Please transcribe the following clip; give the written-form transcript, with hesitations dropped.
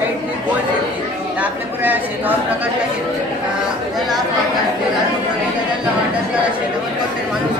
लाईटनी गोल फिरते, तर आपल्या पुऱ्या शेतावर प्रकाश टाकेल. त्याला असं वाटतं, त्यांना वाटत का शेतामध्ये कोणतरी माणूस.